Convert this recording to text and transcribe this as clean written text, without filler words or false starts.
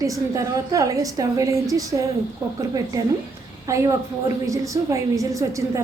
పెట్టేసిన తర్వాత అలాగే స్టవ్ వెలిగించి కుక్కర్ పెట్టాను. అవి ఒక 4 విజిల్స్ 5 విజిల్స్ వచ్చిన తర్వాత.